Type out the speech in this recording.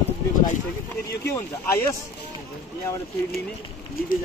Level आइसक्यो। फेरि यो के हुन्छ? IS यहाँबाट फेरि लिने, लिँदै।